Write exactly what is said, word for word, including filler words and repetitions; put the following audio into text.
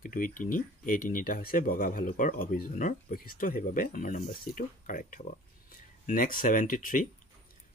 দুই তিনি এই তিনিটা হৈছে বগা ভালুকৰ অভিযোজনৰ বৈশিষ্ট্য। সেইবাবে আমাৰ নম্বৰ চিটো কাৰেক্ট হ'ব। Next seventy three.